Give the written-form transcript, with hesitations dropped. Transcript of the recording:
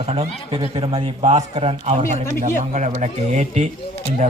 திருமதி பாஸ்கரன் அவர்களும் இந்த மங்கள விளக்கை ஏற்றி இந்த